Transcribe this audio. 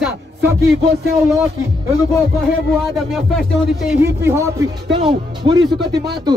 Só que você é o Loki, eu não vou pra revoada. Minha festa é onde tem hip hop, então por isso que eu te mato.